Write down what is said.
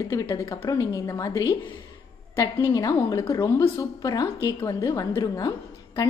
எடுத்து விட்டதுக்கப்புறம் நீங்கள் இந்த மாதிரி தட்டினீங்கன்னா உங்களுக்கு ரொம்ப சூப்பராக கேக் வந்து வந்துருங்க.